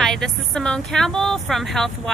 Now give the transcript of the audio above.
Hi, this is Simone Campbell from HealthWise.